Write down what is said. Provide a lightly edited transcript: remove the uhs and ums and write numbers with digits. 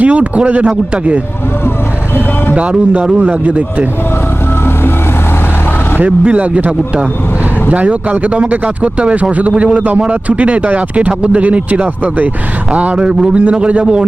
Cute করেছে ঠাকুরটাকে, দারুণ দারুণ লাগছে দেখতে, হেব্বি লাগছে ঠাকুরটা। যাই হোক, কালকে তো আমাকে কাজ করতে হবে, সরস্বতী পুজো বলে তো আমার আর ছুটি নেই, তাই আজকেই ঠাকুর দেখে নিচ্ছি রাস্তাতে। আর রবীন্দ্রনগরে যাবো।